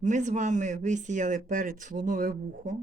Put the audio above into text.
Ми з вами висіяли перець слонове вухо.